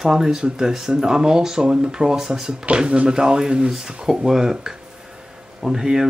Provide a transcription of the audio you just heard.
Plan is with this, and I'm also in the process of putting the medallions, the cutwork on here.